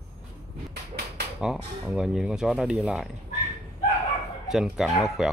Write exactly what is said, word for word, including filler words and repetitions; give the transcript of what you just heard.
Đó, mọi người nhìn con chó nó đi lại, chân cẳng nó khỏe.